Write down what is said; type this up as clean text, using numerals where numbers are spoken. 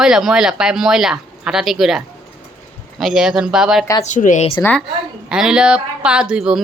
ময়লা ময়লা পায়ে ময়লা হাঁটাহাঁটি কইরা। ওই যে এখন বাবার কাজ শুরু হয়ে গেছে না, এখন হলো পা ধুইব।